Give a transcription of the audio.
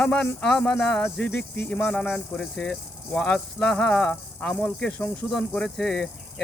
মান আমানা, যে ব্যক্তি ঈমান আনয়ন করেছে, ওয়া আসলাহা, আমলকে সংশোধন করেছে।